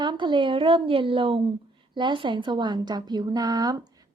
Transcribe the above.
น้ำทะเลเริ่มเย็นลง และแสงสว่างจากผิวน้ำ